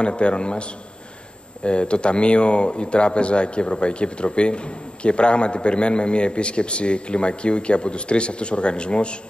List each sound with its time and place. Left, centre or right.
0.0 s speech: left